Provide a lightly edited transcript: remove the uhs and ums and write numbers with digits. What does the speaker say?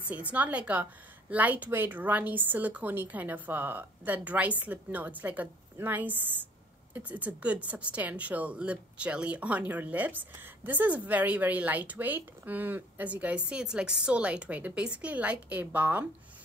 It's not like a lightweight, runny, silicone-y kind of the dry slip. No, it's like a nice, it's a good substantial lip jelly on your lips. This is very, very lightweight. As you guys see, it's like so lightweight. It's basically like a balm.